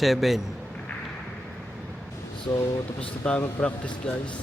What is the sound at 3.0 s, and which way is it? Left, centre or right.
Speech, centre.